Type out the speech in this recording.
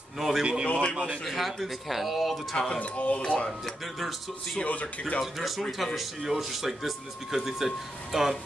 No, they will. No, they will. It happens all the time. Happens all the time. There's CEOs are kicked out. There's so many times where CEOs just like this and this because they said,